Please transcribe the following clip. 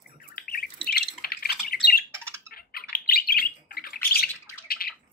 (no speech)